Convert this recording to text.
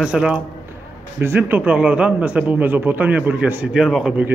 Mesela bizim topraklardan, mesela bu Mezopotamya bölgesi, Diyarbakır bölgesi.